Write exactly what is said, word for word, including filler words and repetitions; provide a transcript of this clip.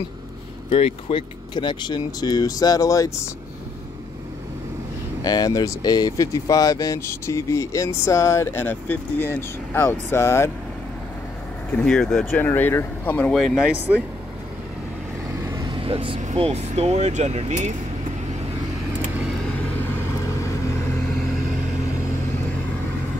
Very quick connection to satellites. And there's a fifty-five inch T V inside and a fifty inch outside. You can hear the generator humming away nicely. That's full storage underneath.